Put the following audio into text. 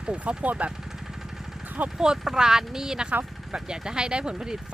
ปลูกข้าวโพดแบบ ข้าวโพดปราณีนะคะ แบบอยากจะให้ได้ผลผลิต